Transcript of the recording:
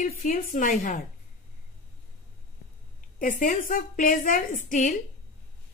Fills my heart. A sense of pleasure still.